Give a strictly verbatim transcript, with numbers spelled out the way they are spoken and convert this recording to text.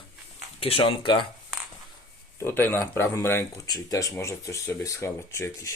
Kieszonka tutaj na prawym ręku, czyli też może coś sobie schować, czy jakiś.